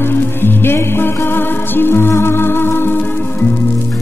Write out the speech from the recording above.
옛과 같지만.